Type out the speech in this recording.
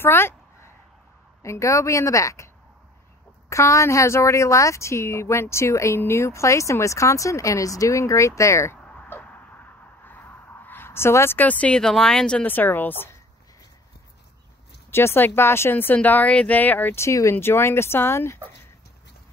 Front and Gobi in the back. Khan has already left. He went to a new place in Wisconsin and is doing great there. So let's go see the lions and the servals. Just like Basha and Sundari, they are too enjoying the sun.